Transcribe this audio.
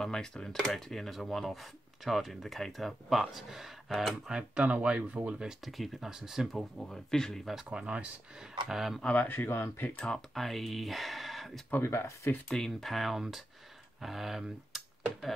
I may still integrate it in as a one-off charge indicator, but I've done away with all of this to keep it nice and simple, although visually that's quite nice. I've actually gone and picked up it's probably about a £15